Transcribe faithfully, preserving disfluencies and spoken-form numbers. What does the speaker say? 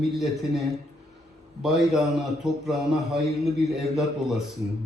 Milletine, bayrağına, toprağına hayırlı bir evlat olasın.